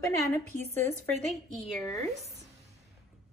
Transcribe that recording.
Banana pieces for the ears.